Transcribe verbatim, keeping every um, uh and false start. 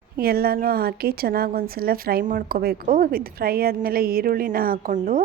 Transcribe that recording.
ಎಲ್ಲನೂ ಹಾಕಿ ಚೆನ್ನಾಗಿ ಒಂದ್ಸಲ ಫ್ರೈ ಮಾಡ್ಕೋಬೇಕು. ಇದು ಫ್ರೈ ಆದಮೇಲೆ ಈರುಳ್ಳಿನ ಹಾಕ್ಕೊಂಡು.